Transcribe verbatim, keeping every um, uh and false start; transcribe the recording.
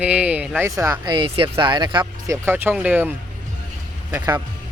ไร้สายเสียบสายนะครับ เสียบเข้าช่องเดิม นะครับ